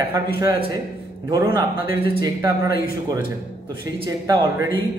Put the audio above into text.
দেখার বিষয় আছে, ধরুন আপনাদের যে চেকটা আপনারা ইস্যু করেছেন, তো সেই চেকটা অলরেডি